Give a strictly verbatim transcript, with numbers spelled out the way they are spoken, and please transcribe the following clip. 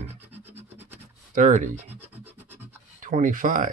thirty, twenty-five.